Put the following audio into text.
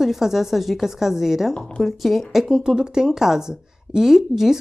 De fazer essas dicas caseiras, porque é com tudo que tem em casa. E diz